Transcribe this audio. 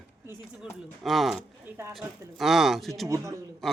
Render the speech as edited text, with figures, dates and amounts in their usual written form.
ఈ చిచ్చుబుడ్లు, ఈ కాకరత్తులు, చిచ్చుబుడ్లు.